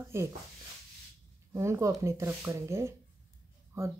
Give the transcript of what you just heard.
एक ऊन को अपनी तरफ करेंगे और।